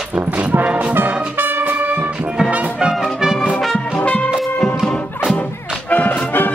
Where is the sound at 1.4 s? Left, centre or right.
Right.